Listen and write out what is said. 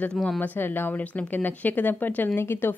हज़रत मोहम्मद सल्लल्लाहु अलैहि वसल्लम के नक्शे कदम पर चलने की।